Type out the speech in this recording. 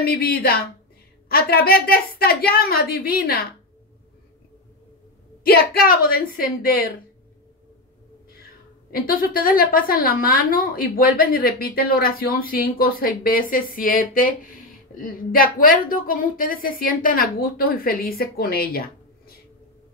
Mi vida a través de esta llama divina que acabo de encender. Entonces ustedes le pasan la mano y vuelven y repiten la oración 5, 6 veces, 7, de acuerdo como ustedes se sientan a gusto y felices con ella.